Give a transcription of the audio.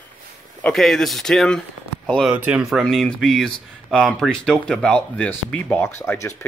Okay, this is Tim. Hello, Tim from Neenz Bees. I'm pretty stoked about this bee box I just picked.